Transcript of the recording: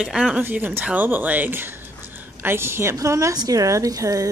I don't know if you can tell, but like, I can't put on mascara because